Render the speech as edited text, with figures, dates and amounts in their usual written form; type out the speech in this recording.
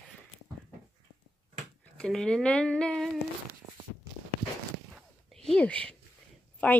Huge. Fine.